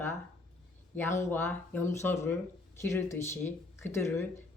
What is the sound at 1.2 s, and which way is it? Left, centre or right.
Speech, centre.